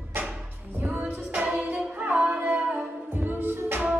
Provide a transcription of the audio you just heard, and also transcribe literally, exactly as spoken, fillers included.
You just made it harder. You should know.